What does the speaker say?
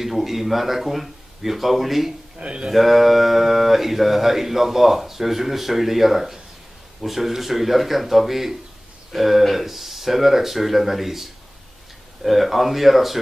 İmanekum bi kavli la ilahe illallah sözünü söyleyerek. Bu sözü söylerken tabi severek söylemeliyiz. Anlayarak.